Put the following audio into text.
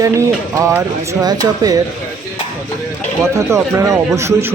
বিরিয়ানি আর soya চপের কথা তো আপনারা অবশ্যই।